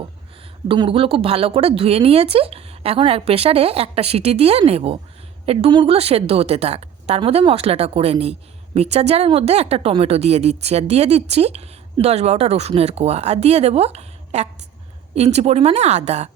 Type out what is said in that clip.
ডুমুরগুলো খুব ভালো করে ধুয়ে নিয়েছি। এখন এক প্রেশারে একটা সিটি দিয়ে নেব। এই ডুমুরগুলো সেদ্ধ হতে থাক, তার মধ্যে মশলাটা করে নিই। মিক্সচার জারের মধ্যে একটা টমেটো দিয়ে দিচ্ছি, আর দিয়ে দিচ্ছি 10-12টা রসুনের কোয়া, আর দিয়ে দেবো 1 ইঞ্চি পরিমাণে আদা।